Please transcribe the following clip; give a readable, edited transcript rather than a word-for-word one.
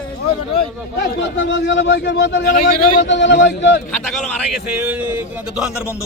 খাতা কলম মারা গেছে, দোকানদার বন্ধ।